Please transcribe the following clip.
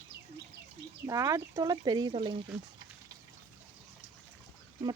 இந்த ஆடு தொல்லை பெரிய தொல்லைங்க ஃப்ரெண்ட்ஸ். நம்ம.